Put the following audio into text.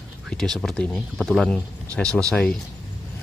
Video seperti ini. Kebetulan saya selesai.